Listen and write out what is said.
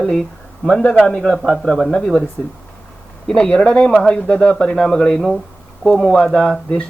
ಮಂದಗಾಮಿಗಳ ಪಾತ್ರವನ್ನು ವಿವರಿಸಿ. ಇನ್ನು ಎರಡನೇ ಮಹಾಯುದ್ಧದ ಪರಿಣಾಮಗಳೇನು? ಕೋಮುವಾದ, ದೇಶ.